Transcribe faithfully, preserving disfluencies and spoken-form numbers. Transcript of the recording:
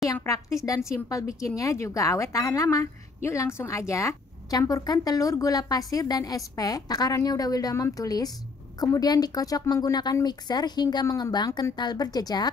Yang praktis dan simpel bikinnya, juga awet tahan lama. Yuk langsung aja. Campurkan telur, gula pasir, dan S P. Takarannya udah Wilda Mom tulis. Kemudian dikocok menggunakan mixer hingga mengembang kental berjejak.